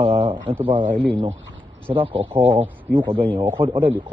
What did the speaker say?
Ẹni tó bá ra ilé náà, ìṣẹ́dá kọ̀ọ̀kọ́ irú nǹkan bẹ́ẹ̀ yẹn, ọ̀dẹ̀ lè kọ́.